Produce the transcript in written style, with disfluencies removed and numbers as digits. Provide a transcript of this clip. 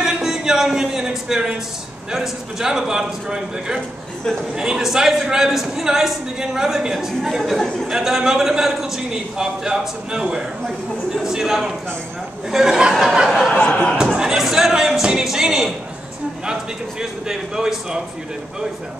David, being young and inexperienced, noticed his pajama bottoms growing bigger, and he decides to grab his penis and begin rubbing it. At that moment, a medical genie popped out of nowhere. Didn't see that one coming, huh? And he said, "I am Genie Genie." Not to be confused with David Bowie's song for you David Bowie fans.